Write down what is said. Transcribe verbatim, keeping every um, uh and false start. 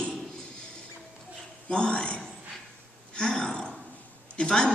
Why? How? If I'm